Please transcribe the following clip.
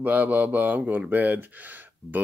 Blah, blah, blah. I'm going to bed.